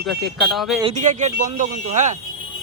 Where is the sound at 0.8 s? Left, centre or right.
Right.